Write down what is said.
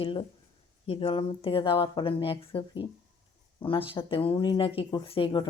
Hero আলমের থেকে যাওয়ার পরে ম্যাক্স অফি ওনার সাথে উনি নাকি করছে এই ঘটনা।